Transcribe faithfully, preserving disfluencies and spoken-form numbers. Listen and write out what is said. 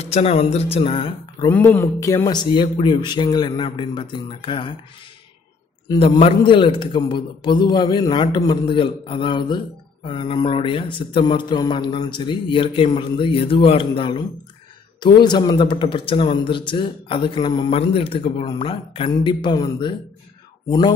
பிரச்சனை வந்துருச்சுன்னா ரொம்ப முக்கியமாக செய்யக்கூடிய விஷயங்கள் என்ன அப்படின்னு பார்த்தீங்கன்னாக்கா, இந்த மருந்துகள் எடுத்துக்கும் போது பொதுவாகவே நாட்டு மருந்துகள், அதாவது நம்மளுடைய சித்த மருத்துவமாக இருந்தாலும் சரி, இயற்கை மருந்து எதுவாக இருந்தாலும் தோல் சம்மந்தப்பட்ட பிரச்சனை வந்துருச்சு, அதுக்கு நம்ம மருந்து எடுத்துக்க போகிறோம்னா கண்டிப்பாக வந்து உணவு.